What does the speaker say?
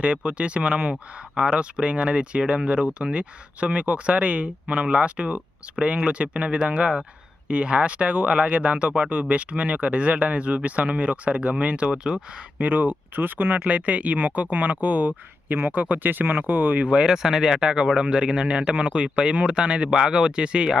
రేపు వచ్చేసి మనము ఆరో స్ప్రేయింగ్ అనేది చేయడం జరుగుతుంది. సో మీకు ఒకసారి మనం లాస్ట్ స్ప్రేయింగ్లో చెప్పిన విధంగా ఈ హ్యాష్ ట్యాగ్ అలాగే దాంతోపాటు బెస్ట్ మెన్ యొక్క రిజల్ట్ అనేది చూపిస్తాను. మీరు ఒకసారి గమనించవచ్చు. మీరు చూసుకున్నట్లయితే ఈ మొక్కకు వచ్చేసి మనకు ఈ వైరస్ అనేది అటాక్ అవ్వడం జరిగిందండి. అంటే మనకు ఈ పై ముడత అనేది బాగా వచ్చేసి.